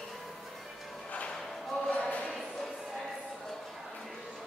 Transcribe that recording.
Oh, I think it's extra.